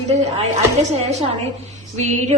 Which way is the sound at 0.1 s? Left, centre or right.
Right.